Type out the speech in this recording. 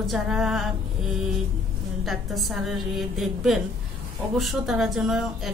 যারা এই ডাক্তার স্যারের দেখবেন, অবশ্য তারা যেন।